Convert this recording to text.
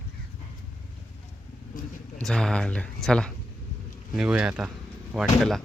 झालं, चला निघूया आता वाटला.